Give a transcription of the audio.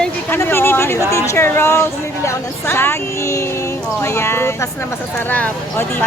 Ano binibili mo, Teacher Rose? Bumibili ako ng saging. Saging. O, ayan. Prutas na masasarap. O, di.